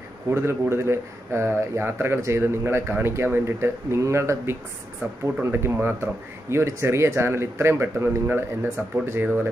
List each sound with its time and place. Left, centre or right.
0.3 s speech: right